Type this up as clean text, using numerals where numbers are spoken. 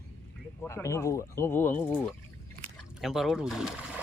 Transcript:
അങ്ങ് പോവുക, അങ്ങ് പോവുക, അങ്ങ് പോവുക. ഞാൻ പുറകോട്ട് പിടിക്കും.